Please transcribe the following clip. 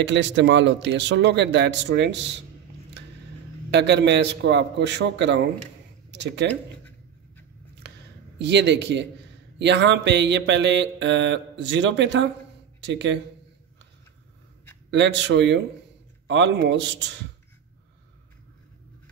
के लिए इस्तेमाल होती है। So look at that students, अगर मैं इसको आपको शो कराऊं, ठीक है, ये देखिए यहाँ पे ये पहले ज़ीरो पे था, ठीक है, let's show you almost.